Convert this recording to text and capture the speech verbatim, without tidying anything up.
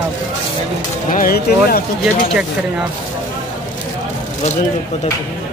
आप। और ये भी चेक करें आप। वजन जो पता करें।